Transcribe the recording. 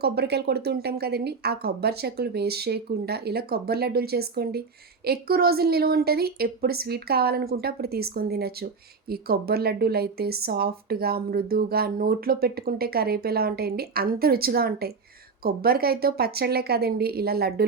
కొబ్బరికాయలు కొడుతూ ఉంటాం కదండి, ఆ కొబ్బరి చెక్కలు వేస్ట్ చేయకుండా ఇలా కొబ్బరి లడ్డూలు చేసుకోండి. ఎక్కువ రోజులు నిలువ ఉంటుంది. ఎప్పుడు స్వీట్ కావాలనుకుంటే అప్పుడు తీసుకొని తినచ్చు. ఈ కొబ్బరి లడ్డూలు అయితే సాఫ్ట్గా, మృదువుగా, నోట్లో పెట్టుకుంటే కరిగిపోయేలా ఉంటాయండి. అంత రుచిగా ఉంటాయి. కొబ్బరికాయతో పచ్చళ్ళే కాదండి, ఇలా లడ్డూలు.